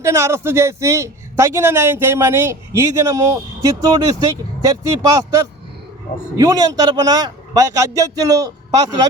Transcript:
వెంటనే అరెస్టు చేసి తగిన న్యాయం చేయమని ఈ దినము Chittoor district church pastor union తరపున మా యొక్క అధ్యక్షులు పాస్టర్.